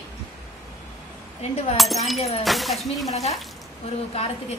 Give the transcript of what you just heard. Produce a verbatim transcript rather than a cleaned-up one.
ரெண்டு காஞ்ச ஒரு காஷ்மீரி மிளகாய், ஒரு காரத்துக்கு.